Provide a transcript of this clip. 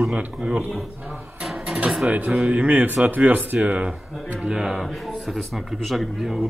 Отвертку поставить. Имеется отверстие для, соответственно, крепежа, где